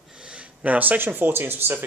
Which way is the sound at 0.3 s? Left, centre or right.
Right.